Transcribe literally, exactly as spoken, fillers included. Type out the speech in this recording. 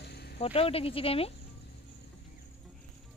Photo ଗୋଟେ ଘିଚିଦେମି।